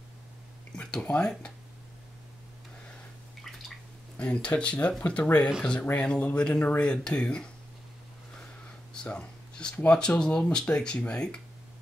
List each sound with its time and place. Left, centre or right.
0.7 s speech: centre
3.4 s drip: centre
4.2 s speech: centre
8.9 s speech: centre